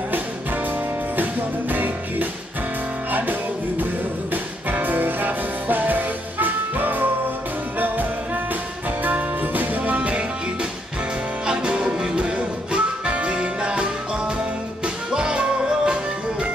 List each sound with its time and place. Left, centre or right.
1.7 s music: right
9.0 s music: right
11.4 s music: right
15.1 s music: right